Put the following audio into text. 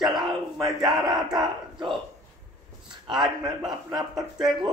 चला, मैं जा रहा था तो आज मैं अपना पत्ते को।